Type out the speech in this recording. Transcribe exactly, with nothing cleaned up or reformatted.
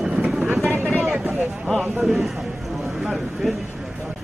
అక్కడక్కడే.